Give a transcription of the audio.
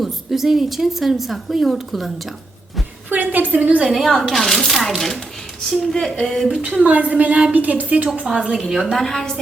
Üzeri için sarımsaklı yoğurt kullanacağım. Fırın tepsimin üzerine yağlı kağıdımı serdim. Şimdi bütün malzemeler bir tepsiye çok fazla geliyor. Ben her